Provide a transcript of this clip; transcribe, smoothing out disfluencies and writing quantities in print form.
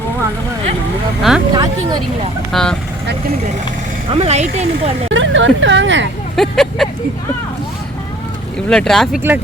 ஆ. Walking வரீங்களா? ஆ. டக்குன்னு போயிடலாம். ஆமா, லைட்டே இன்னும் போடல. உருண்டு உருண்டு வாங்க. இவ்வளோ டிராஃபிக்கில்.